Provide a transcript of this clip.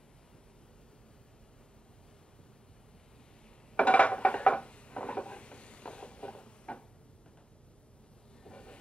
(no speech)